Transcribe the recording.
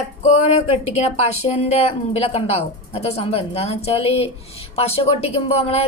അക്കോരൊക്കെ ഇട്ടിക്കുന്ന പശുവിന്റെ മുമ്പിലൊക്കെ ഉണ്ടാവും. അങ്ങനത്തെ സംഭവം എന്താന്ന് വെച്ചാൽ പശ കൊട്ടിക്കുമ്പോൾ നമ്മളെ.